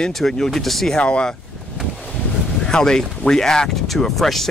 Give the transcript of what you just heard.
Into it, and you'll get to see how they react to a fresh.